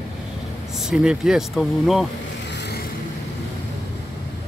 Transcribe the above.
Συννεφιές στο βουνό.